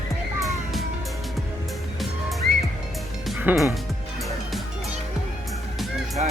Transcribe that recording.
ไม่ใช่